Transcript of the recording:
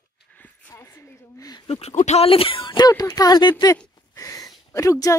ऐसे ले जाऊंगी। रुक रुक, उठा लेते, उठा उठा लेते, रुक जा।